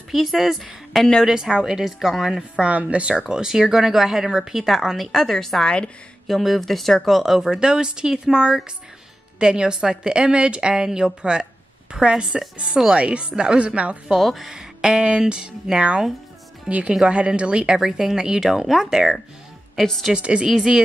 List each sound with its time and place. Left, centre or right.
0.1 s speech: centre
2.6 s speech: right
3.3 s speech: centre
5.1 s a woman's voice: centre
6.2 s speech: centre
7.3 s a woman's voice: centre
12.5 s a woman's voice: right
14.1 s speech: centre
14.5 s a woman's voice: centre
16.6 s a woman's voice: right
17.7 s speech: centre
20.2 s a woman's voice: right
20.4 s speech: centre